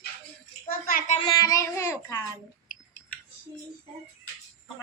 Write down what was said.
પપ્પા, તમારે શું ખાવાનું?